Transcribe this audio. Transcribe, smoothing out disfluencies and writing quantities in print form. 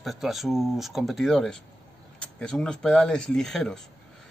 Respecto a sus competidores, que son unos pedales ligeros.